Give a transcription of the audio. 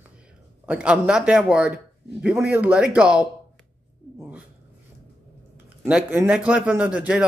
Like, I'm not that worried. People need to let it go. In that clip from the J.